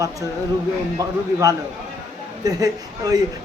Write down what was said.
বাচ্চা রুগী ভালো। ওই।